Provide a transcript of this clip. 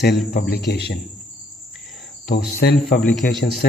Self publication. तो self publication.